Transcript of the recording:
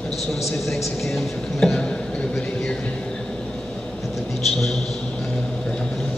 I just want to say thanks again for coming out, everybody here at the Beachland, for having us.